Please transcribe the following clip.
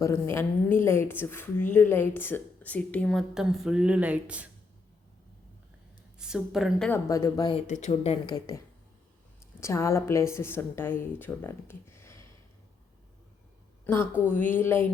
ఉంది. అన్ని lights, full lights, city మొత్తం full lights. Super ఉంటుంది అబ్బా దుబాయ్ అయితే చూడ్డానికైతే. చాలా ప్లేసెస్ ఉంటాయి చూడడానికి. నాకు వీలైన.